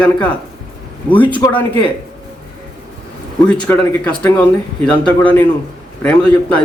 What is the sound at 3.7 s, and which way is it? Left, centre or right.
Speech, centre.